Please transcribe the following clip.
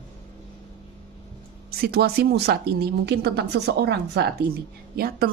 Situasimu saat ini, mungkin tentang seseorang saat ini, ya.